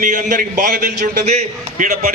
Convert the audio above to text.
మీ అందరికి బాగా తెలిసి ఉంటుంది. ఇక్కడ.